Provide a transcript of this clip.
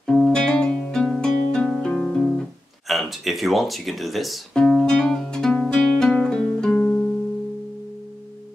And if you want, you can do this.